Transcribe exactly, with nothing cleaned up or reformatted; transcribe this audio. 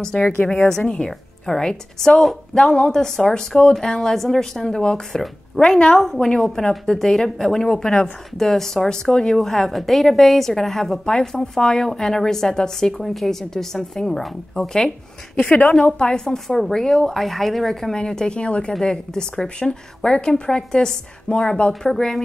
They're giving us in here. All right, so download the source code and let's understand the walkthrough. Right now, when you open up the data, when you open up the source code, you have a database, you're gonna have a Python file and a reset dot S Q L in case you do something wrong, okay? If you don't know Python for real, I highly recommend you taking a look at the description where you can practice more about programming.